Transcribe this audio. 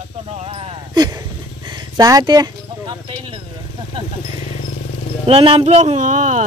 Sao thế? Là nằm luôn hả?